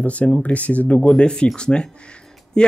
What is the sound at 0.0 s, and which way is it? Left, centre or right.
Speech, left.